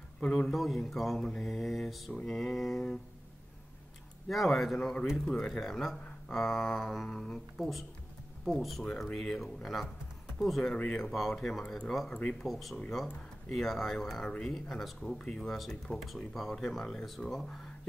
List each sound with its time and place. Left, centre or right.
0.2 s a man's voice: centre
0.5 s speech: centre
4.3 s speech: centre
4.7 s speech: centre
10.7 s speech: centre
11.1 s speech: centre
12.1 s speech: centre
12.4 s speech: centre
15.1 s speech: centre
15.6 s speech: centre